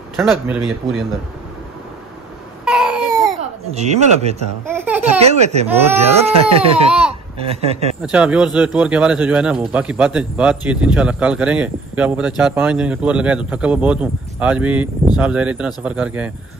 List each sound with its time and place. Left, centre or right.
0.2 s speech: centre
2.6 s baby cry: centre
3.7 s speech: centre
4.6 s speech: centre
5.3 s speech: centre
6.9 s speech: centre
7.3 s speech: centre
8.0 s speech: centre